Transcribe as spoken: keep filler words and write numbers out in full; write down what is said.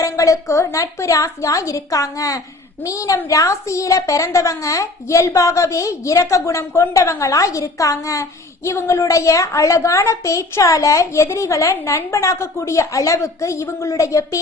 உங்களுக்கு நட்பு ராசியா இருக்காங்க. மீனம் ராசியில பிறந்தவங்க இயல்பாகவே இரக்க குணம் கொண்டவங்களா இருக்காங்க. இவங்களுடைய அழகான பேச்சால எதிரிகளை நண்பனாக்கக்கூடிய அளவுக்கு இவங்களுடைய.